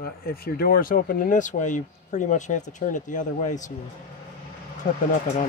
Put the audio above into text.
If your door's open in this way, you pretty much have to turn it the other way so you're clipping up it on.